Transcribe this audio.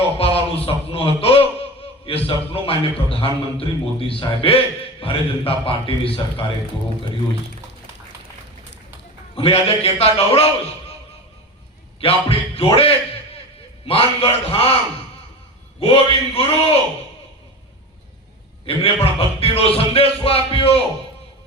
અપાવવાનું સપનું હતું, એ સપનું માન્ય પ્રધાનમંત્રી મોદી સાહેબે, ભારતીય જનતા પાર્ટીની સરકારે પૂરું કર્યું છે. અમે આજે કહેતા ગૌરવ છે કે આપણી જોડે જ માનગઢ ધામ, ગોવિંદ ગુરુ, એમને પણ ભક્તિનો સંદેશો આપ્યો.